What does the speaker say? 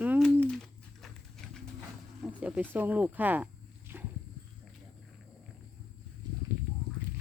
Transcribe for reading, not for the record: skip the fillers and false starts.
จะไปส่งลูกค่ะ